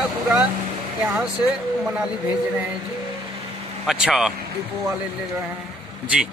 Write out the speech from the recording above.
पूरा यहाँ से मनाली भेज रहे हैं जी। अच्छा। डिपो वाले ले रहे हैं। जी।